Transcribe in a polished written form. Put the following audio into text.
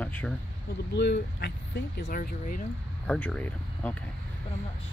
Not sure. Well, the blue, I think, is Argyratum. Argyratum, okay. But I'm not sure.